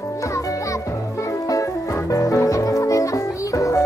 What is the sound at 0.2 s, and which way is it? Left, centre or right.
Music, left.